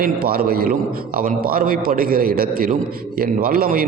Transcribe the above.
பார்வையிலும் அவன் பார்வைப்படுகிற இடத்திலும் என் வல்லமையின்.